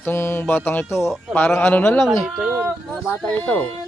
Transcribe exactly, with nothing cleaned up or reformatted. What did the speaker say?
Itong batang ito, parang ano na lang eh. Ito yun, mga bata ito.